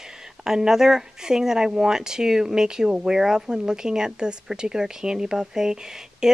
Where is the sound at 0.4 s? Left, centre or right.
Centre.